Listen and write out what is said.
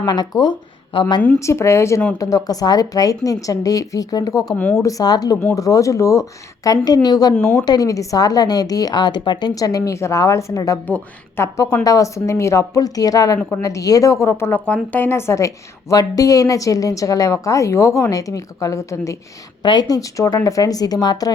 మనకు మంచి ప్రయోజనం ఉంటుంది. ఒక్కసారి ప్రయత్నించండి. ఫ్రీక్వెంట్గా ఒక 3 సార్లు 3 రోజులు కంటిన్యూగా 108 సార్లు అనేది అది పఠించండి. మీకు రావాల్సిన డబ్బు తప్పకుండా వస్తుంది. మీరు అప్పులు తీరాలనుకున్నది ఏదో ఒక రూపంలో కొంతైనా సరే వడ్డీ అయినా చెల్లించగల ఒక యోగం అనేది మీకు కలుగుతుంది. ప్రయత్నించి చూడండి ఫ్రెండ్స్. ఇది మాత్రం.